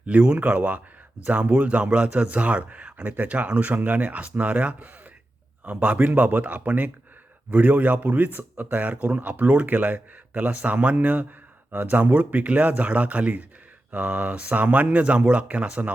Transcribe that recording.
लिहून कळवा. जांभूळ, जांभळाचं झाड आणि त्याच्या अनुषंगाने असणाऱ्या बाबींबाबत आपण एक व्हिडिओ यापूर्वीच तयार करून अपलोड केला आहे. त्याला सामान्य जांभूळ पिकल्या झाडाखाली सामान्य जांभूळ आख्यान असं नाव.